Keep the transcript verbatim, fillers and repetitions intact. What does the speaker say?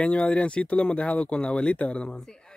Pequeño Adriancito lo hemos dejado con la abuelita, ¿verdad, mano? Sí.